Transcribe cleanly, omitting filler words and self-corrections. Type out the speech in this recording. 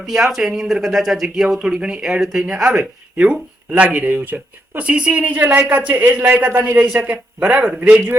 આવશે એની અંદર કદાચ આ જગ્યાઓ થોડી ઘણી એડ થઈને આવે એવું લાગી રહ્યું છે. તો સીસીની જે લાયકાત છે એ જ લાયકાત આની રહી શકે, બરાબર? ગ્રેજ્યુએટ.